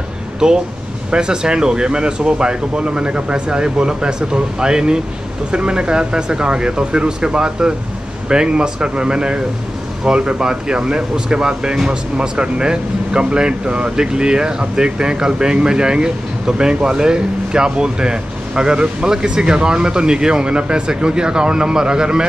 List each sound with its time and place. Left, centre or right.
0.4 s speech: right